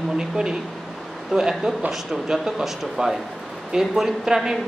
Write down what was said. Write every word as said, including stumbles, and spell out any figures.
মনে করি তো এত কষ্ট, যত কষ্ট পায়। এর পরিত্রাণের।